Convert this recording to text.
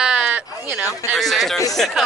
You know, everywhere.